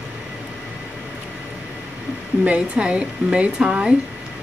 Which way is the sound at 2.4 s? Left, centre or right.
Right.